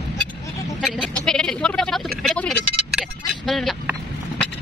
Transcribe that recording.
No.